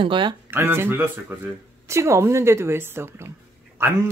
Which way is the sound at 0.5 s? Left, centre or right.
Right.